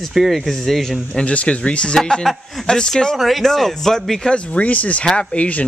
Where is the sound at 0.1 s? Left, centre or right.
Centre.